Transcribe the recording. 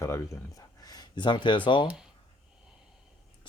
결합이 됩니다. 이 상태에서.